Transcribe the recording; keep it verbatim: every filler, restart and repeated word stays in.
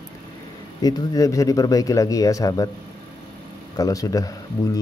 Itu tidak bisa diperbaiki lagi ya sahabat. Kalau sudah bunyi.